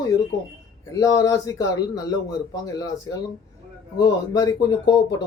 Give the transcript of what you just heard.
இருக்கும். எல்லா ராசிக்காரர்களும் நல்லவங்க இருப்பாங்க. எல்லா ராசிக்காரர்களும் இது மாதிரி கொஞ்சம் கோவப்பட்டவங்க.